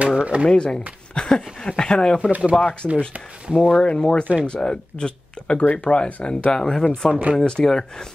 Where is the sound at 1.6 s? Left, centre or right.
Left.